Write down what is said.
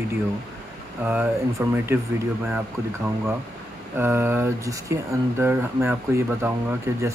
Video, informative video मैं आपको दिखाऊंगा, जिसके अंदर मैं आपको ये बताऊंगा कि जैसे।